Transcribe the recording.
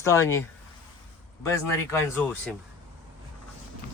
Стані, без нарікань зовсім.